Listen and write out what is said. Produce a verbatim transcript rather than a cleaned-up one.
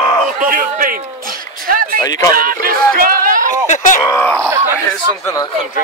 You've been. Oh, you can't really. I hit something I couldn't drink.